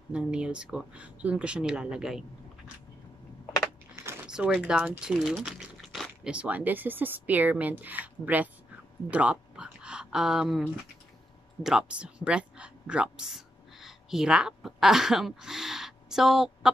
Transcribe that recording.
Ng nails ko. So, dun ko siya nilalagay. So, we're down to this one. This is a Spearmint Breath Drop. Drops. Breath Drops. Hirap. So,